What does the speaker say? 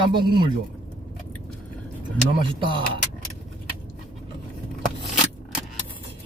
짬뽕 국물 줘. 존나 맛있다.